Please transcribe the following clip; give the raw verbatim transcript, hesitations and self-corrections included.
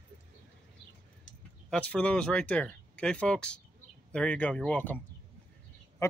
That's for those right there. Okay, folks? There you go. You're welcome.